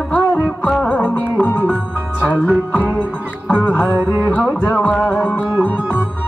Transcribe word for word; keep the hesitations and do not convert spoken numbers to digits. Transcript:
भर पानी छलके तुहर हो जवानी।